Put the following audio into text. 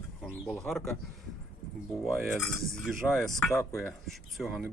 Вон болгарка буває, з'їжджає, скакує, щоб цього не